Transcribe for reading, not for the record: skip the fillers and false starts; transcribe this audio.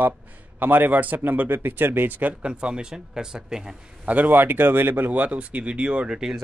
आप हमारे WhatsApp number पे पिक्चर भेजकर कंफर्मेशन कर सकते हैं। अगर वो आर्टिकल अवेलेबल हुआ तो उसकी वीडियो और डिटेल्स।